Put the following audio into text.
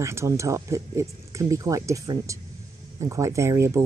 Mat on top. It can be quite different and quite variable.